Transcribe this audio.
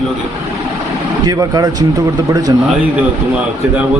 ওদের। কে বা কারা চিহ্নিত করতে পেরেছেন না? এই তো তোমার কেদারবন।